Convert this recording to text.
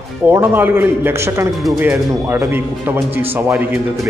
ഓണനാളുകളിൽ ലക്ഷക്കണക്കിന് രൂപയായിരുന്നു അടവി കുട്ടവഞ്ചി സവാരി കേന്ദ്രത്തിലെ.